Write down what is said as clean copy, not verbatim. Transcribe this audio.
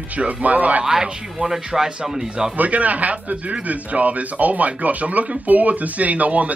Future of my life. I actually want to try some of these after. We're gonna have to do this, Jarvis. Oh my gosh, I'm looking forward to seeing the one that